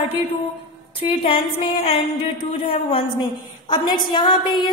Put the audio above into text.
32, 3 tense में and 2 जो है वो वंस में। अब नेक्स्ट यहाँ पे ये।